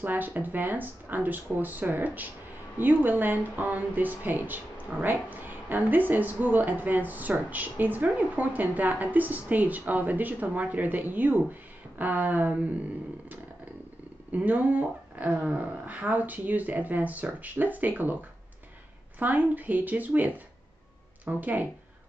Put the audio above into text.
/advanced_search, you will land on this page. All right. And this is Google Advanced Search. It's very important that at this stage of a digital marketer that you know how to use the advanced search. Let's take a look. Find pages with. Okay.